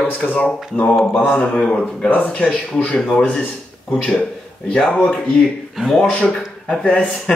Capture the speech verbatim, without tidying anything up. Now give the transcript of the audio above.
Я бы сказал. Но бананы мы вот гораздо чаще кушаем, но вот здесь куча яблок и мошек опять.